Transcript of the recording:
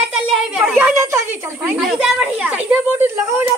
चल रहे। बढ़िया नेताजी चल रहे। बढ़िया। सही से वोट लगाओ।